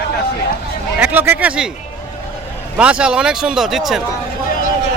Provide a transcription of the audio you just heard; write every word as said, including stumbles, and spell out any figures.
এক লক্ষ একাশি। মাশাআল্লাহ, অনেক সুন্দর জিতছেন।